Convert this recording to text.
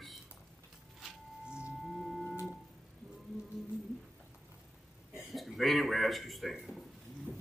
It's convenient, we ask you stand.